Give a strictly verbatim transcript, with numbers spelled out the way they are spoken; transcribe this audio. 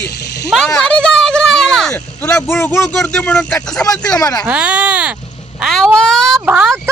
मग घरी जायचं राहायला. मी तुला गुळगुळ करतोय म्हणून का समजते का मला? हा, अहो भाव.